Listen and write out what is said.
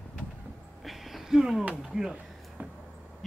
Get up.